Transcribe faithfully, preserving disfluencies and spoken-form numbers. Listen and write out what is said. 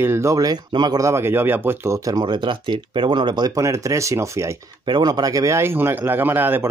Doble. No me acordaba que yo había puesto dos termorretráctil, pero bueno, le podéis poner tres si no os fiáis. Pero bueno, para que veáis, una, la cámara deportiva.